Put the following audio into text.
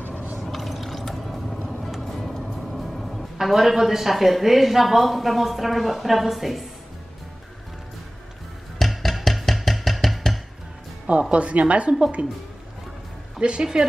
Agora eu vou deixar ferver e já volto pra mostrar pra vocês. Ó, cozinha mais um pouquinho. Deixei ferver.